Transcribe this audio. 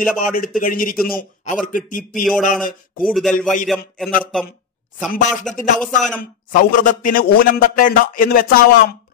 നിലപാടെടുത്തു കഴിഞ്ഞിരിക്കുന്നു. അവർക്ക് ടിപിയോടാണ് കൂടുതൽ വൈരം എന്നർത്ഥം. സംഭാഷണത്തിന്റെ അവസാനം സൗഹൃദത്തിന് ഊനം തട്ടേണ്ട എന്ന് വെച്ചാവാം.